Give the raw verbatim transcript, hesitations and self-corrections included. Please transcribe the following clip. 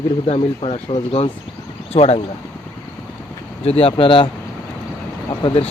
হুদা মিলপাড়া, সরোজগঞ্জ, চুয়াডাঙ্গা। যদি আপনারা আপনাদের।